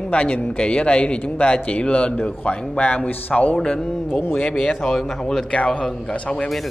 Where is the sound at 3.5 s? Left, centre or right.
Centre.